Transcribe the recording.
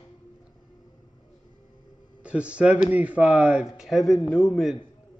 To 75, Kevin Newman.